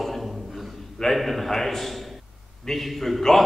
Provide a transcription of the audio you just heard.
In Ländern heißt, nicht für Gott.